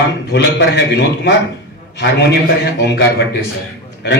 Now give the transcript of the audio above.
ढोलक पर है विनोद कुमार, हारमोनियम पर है ओमकार भट्टे सर।